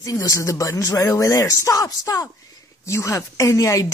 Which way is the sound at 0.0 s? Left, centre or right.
Left.